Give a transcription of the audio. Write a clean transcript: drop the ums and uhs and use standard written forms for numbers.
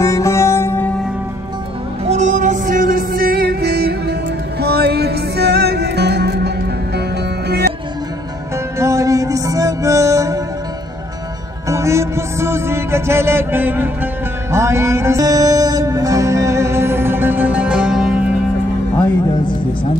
Onu nasıl sevdim? Haydi söyle. Haydi söyle. Uykusuz geceleri. Haydi söyle. Haydi Azize sen.